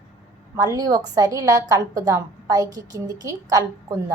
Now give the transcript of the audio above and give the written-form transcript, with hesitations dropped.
మళ్ళీ ఒకసారి ఇలా కలుపుదాం, పైకి కిందికి కలుపుకుందాం.